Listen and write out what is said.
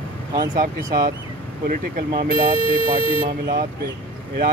खान साहब के साथ पॉलिटिकल मामलात पे, पार्टी मामलात पे।